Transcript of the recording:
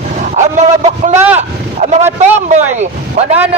Ang mga bakla, ang mga tomboy, manana.